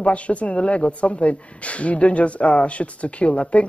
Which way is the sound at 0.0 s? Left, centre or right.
Left.